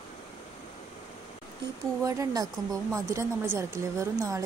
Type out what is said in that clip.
ഈ പൂവട ഉണ്ടാക്കുമ്പോൾ മധുരം നമ്മൾ ചേർക്കില്ല, വെറും.